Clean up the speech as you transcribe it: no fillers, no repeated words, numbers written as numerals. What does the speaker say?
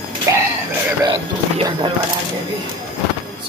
तू ये घर वाला के भी।